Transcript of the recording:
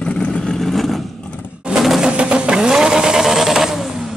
(no speech)